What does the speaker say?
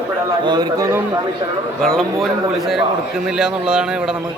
അപ്പോൾ അവർക്കൊന്നും വെള്ളം പോലും പോലീസുകാരെ കൊടുക്കുന്നില്ല എന്നുള്ളതാണ് ഇവിടെ നമുക്ക്.